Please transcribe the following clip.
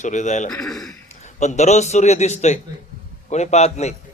सूर्योदयाला. पण दररोज सूर्य दिसतोय, कोणी पाहत नाही.